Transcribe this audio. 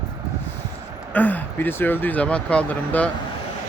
Birisi öldüğü zaman kaldırımda.